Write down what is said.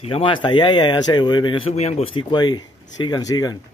Sigamos hasta allá y allá se devuelven. Eso es muy angostico ahí. Sigan, sigan.